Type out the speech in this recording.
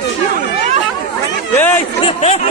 Hey!